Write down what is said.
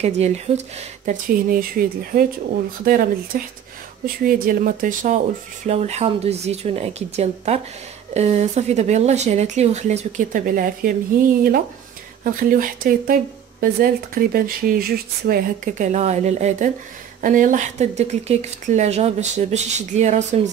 ديال الحوت، درت فيه هنايا شوية ديال الحوت والخضيره من التحت وشوية ديال المطيشه والفلفله والحامض والزيتون أكيد ديال الدار. صافي دابا يلاه شعلات ليه وخلاتو كيطيب على عافية مهيله. غنخليوه حتى يطيب، مازال تقريبا شي جوج تسوايع هكاك على الاذان. أنا يلا حطيت داك الكيك في الثلاجة باش يشد ليا راسو مزيان.